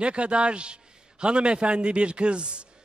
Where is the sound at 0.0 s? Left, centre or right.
Right.